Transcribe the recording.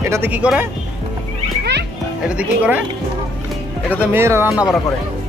এটাতে কি করে? এটাতে কি করে? এটাতে মেয়েরা রান্না বাড়া করে।